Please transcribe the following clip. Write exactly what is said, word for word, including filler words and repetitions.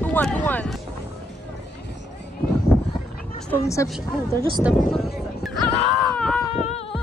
Who won? Who won? Stolen Inception. Oh, they're just stepping. Ah!